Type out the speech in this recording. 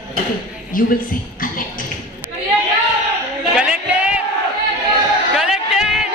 Okay, you will say collect. Collected! Collected!